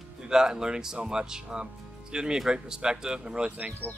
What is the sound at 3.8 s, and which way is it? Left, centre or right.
Speech, right.